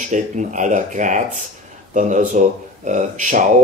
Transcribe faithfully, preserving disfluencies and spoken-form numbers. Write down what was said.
Städten aller Graz, dann also äh, Schau.